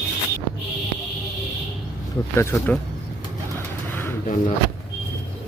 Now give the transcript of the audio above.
ঠোঁটটা ছোট, ডানা।